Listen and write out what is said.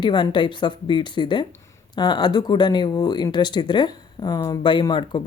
One types of beads ಇದೆ. ಅದು ಕೂಡ ನೀವು ಇಂಟ್ರೆಸ್ಟ್ ಇದ್ದರೆ ಬೈ ಮಾಡ್ಕೋಬೋದು.